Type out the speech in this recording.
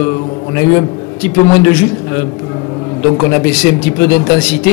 On a eu un petit peu moins de jus, donc on a baissé un petit peu d'intensité.